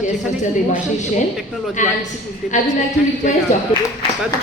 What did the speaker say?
Yes, Mr. Debashish Sen. And I would like to request Dr. তাদের।